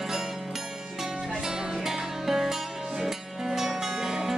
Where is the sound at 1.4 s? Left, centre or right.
Centre.